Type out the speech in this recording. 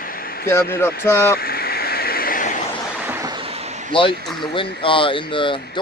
Cabinet up top. Light in the